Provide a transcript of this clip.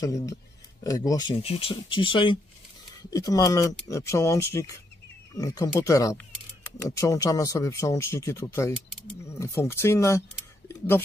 Czyli głośniej, ciszej. I tu mamy przełącznik komputera. Przełączamy sobie przełączniki tutaj funkcyjne. Do